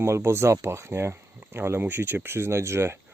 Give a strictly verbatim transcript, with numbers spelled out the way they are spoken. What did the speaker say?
Albo zapach, nie? Ale musicie przyznać, że